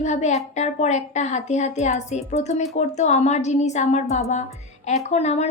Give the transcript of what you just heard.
এভাবে একটার পর একটা হাতে হাতে আসে। প্রথমে করতো আমার জিনিস আমার বাবা, এখন আমার।